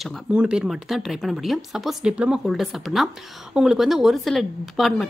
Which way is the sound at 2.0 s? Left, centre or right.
Centre.